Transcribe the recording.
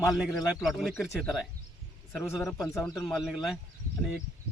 माल निघालेला आहे. प्लॉट 2 एकर क्षेत्र आहे. सर्वसाधारण 55 टन माल निघाला आहे आणि एक.